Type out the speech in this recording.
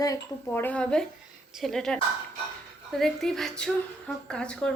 একটু পরে হবে ছেলেটা। তো দেখতেই পাচ্ছ সব কাজকর্ম।